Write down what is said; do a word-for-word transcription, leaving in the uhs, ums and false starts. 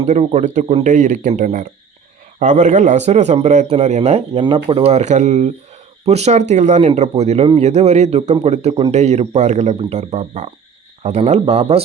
தொந்தரவு கொடுத்து கொண்டே இருக்கின்றனர். அவர்கள் அசுர சம்பிரதாயத்தினர் என எண்ணப்படுவார்கள். புருஷார்த்திகள் தான் என்ற போதிலும் எதுவரை துக்கம் கொடுத்து கொண்டே இருப்பார்கள் அப்படின்றார் பாபா. அதனால் பாபா.